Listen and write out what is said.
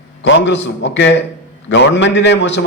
കോൺഗ്രസും ഒക്കെ ഗവൺമെന്റിനെ മോശം.